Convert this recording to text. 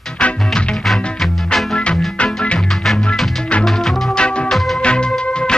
(no speech)